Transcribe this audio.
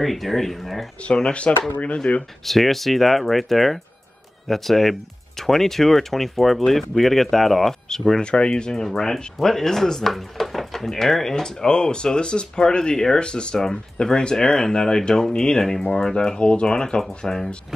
Very dirty in there. So next up, what we're gonna do. So you guys see that right there? That's a 22 or 24, I believe. We gotta get that off. So we're gonna try using a wrench. What is this thing? An air oh, so this is part of the air system that brings air in that I don't need anymore, that holds on a couple things.